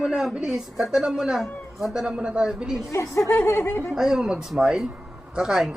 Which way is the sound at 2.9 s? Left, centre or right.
Left.